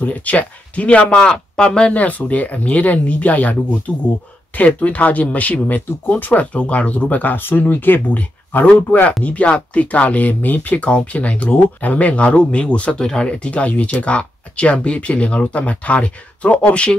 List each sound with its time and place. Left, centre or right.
0.0 s speech: left
1.1 s speech: centre; by 8.2 s left
9.2 s speech: left